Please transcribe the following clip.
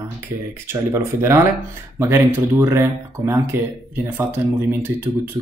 Che c'è a livello federale, magari introdurre, come anche viene fatto nel movimento di Too Good To